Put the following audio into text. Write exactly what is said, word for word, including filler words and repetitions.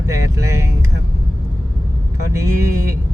แดดแรงครับ ตอนนี้